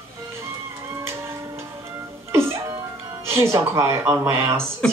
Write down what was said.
Please don't cry on my ass.